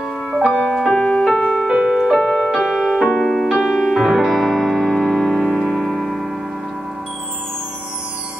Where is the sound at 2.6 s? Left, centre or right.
Centre.